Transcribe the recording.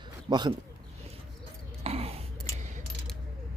Bakın.